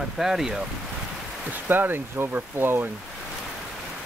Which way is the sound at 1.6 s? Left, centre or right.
Right.